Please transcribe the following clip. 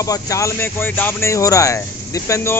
और चाल में कोई डाब नहीं हो रहा है। दीपेंद्र।